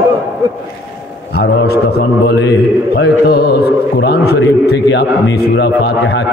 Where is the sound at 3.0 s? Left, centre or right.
Left.